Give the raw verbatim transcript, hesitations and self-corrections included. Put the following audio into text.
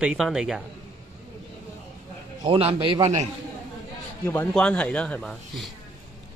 俾翻你㗎？好難俾翻你。要揾關係啦，係嘛？